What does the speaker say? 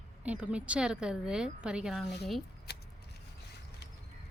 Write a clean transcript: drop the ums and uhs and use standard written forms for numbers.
இப்போ மிச்சம் இருக்கிறது பறிக்கிறோம் அன்றைக்கி.